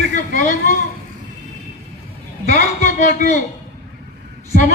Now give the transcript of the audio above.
బలము, దాంతో పాటు.